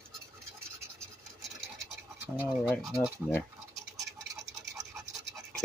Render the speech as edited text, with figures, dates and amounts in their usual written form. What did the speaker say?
All right, nothing there.